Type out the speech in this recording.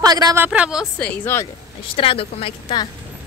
Pra gravar pra vocês, olha a estrada como é que tá.